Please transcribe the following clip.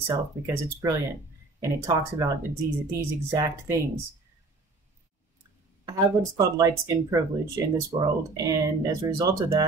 Self because it's brilliant and it talks about these exact things. I have what's called light skin privilege in this world, and as a result of that,